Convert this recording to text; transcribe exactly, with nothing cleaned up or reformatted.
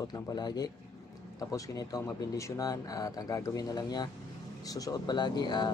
Lang palagi. Tapos kinito ang mabendisyonan at ang gagawin na lang niya, susuot palagi at.